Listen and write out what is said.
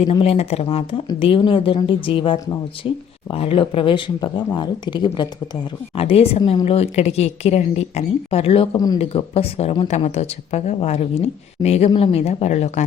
దినములైన తర్వాత దేవుని యొద్ద నుండి జీవాత్మ వచ్చి వారిలో ప్రవేశింపగా వారు తిరిగి బ్రతుకుతారు. అదే సమయంలో ఇక్కడికి ఎక్కిరండి అని పరలోకము నుండి గొప్ప స్వరము తమతో చెప్పగా వారు విని మేఘముల మీద పరలోకానికి.